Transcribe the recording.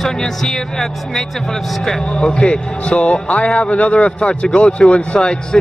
Here at Nathan Phillips Square. Okay, so I have another iftar to go to inside City.